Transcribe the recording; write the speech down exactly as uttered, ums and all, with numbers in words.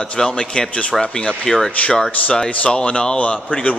Development camp just wrapping up here at Sharks Ice. All in all, uh, pretty good.